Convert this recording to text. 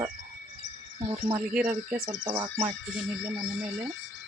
ಅವ್ರು ಮಲಗಿರೋದಕ್ಕೆ ಸ್ವಲ್ಪ ವಾಕ್ ಮಾಡ್ತಿದ್ದೀನಿ ಇಲ್ಲೇ ಮನೆ ಮೇಲೆ.